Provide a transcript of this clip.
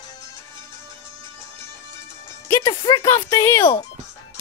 Get the frick off the hill!